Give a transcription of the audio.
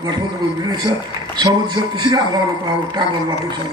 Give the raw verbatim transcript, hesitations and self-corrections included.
गठबन्धनको निर्णय छ, सहमति छ, त्यसैको आधारमा काम गर्न लागेको छ।